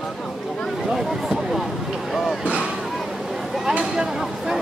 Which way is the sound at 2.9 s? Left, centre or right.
Centre.